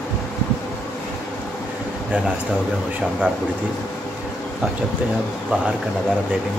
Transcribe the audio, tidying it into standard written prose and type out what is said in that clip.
मेरा नाश्ता हो गया, बहुत शानदार पूरी थी। अब चलते हैं, अब बाहर का नज़ारा देखेंगे।